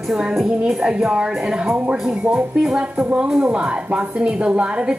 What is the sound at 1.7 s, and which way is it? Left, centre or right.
A woman's voice, right.